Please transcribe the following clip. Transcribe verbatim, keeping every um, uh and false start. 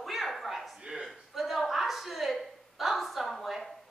We're of Christ. Yes. But though I should boast somewhat,